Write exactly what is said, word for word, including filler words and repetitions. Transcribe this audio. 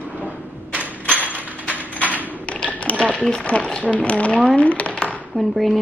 I got these cups from Erewhon when Brandon